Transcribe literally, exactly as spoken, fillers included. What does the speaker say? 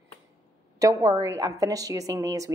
Don't worry, I'm finished using these. We